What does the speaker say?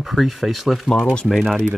Pre-facelift models may not even